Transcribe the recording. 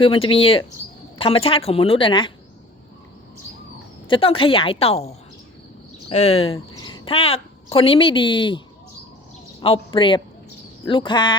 คือมันจะมี ธรรมชาติของมนุษย์อะนะ จะต้องขยายต่อ เออ ถ้าคนนี้ไม่ดี เอาเปรียบ ลูกค้า